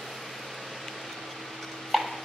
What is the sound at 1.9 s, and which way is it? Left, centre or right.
Clip-clop, centre.